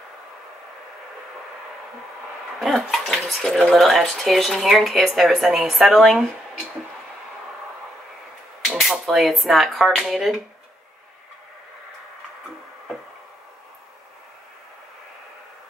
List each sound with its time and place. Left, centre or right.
2.6 s bathtub: centre
3.5 s speech: centre
8.6 s a sound: centre
9.0 s speech: centre